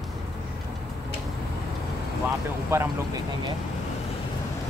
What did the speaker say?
वहाँ पे ऊपर हम लोग देखेंगे।